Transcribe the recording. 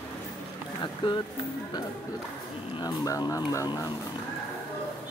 Takut, takut, ngambang, ngambang, ngambang.